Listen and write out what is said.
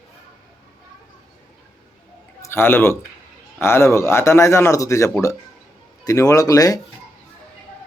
आलं बघ, आलं बघ. आता नाही जाणार तो तिच्या पुढं. तिने ओळखलंय.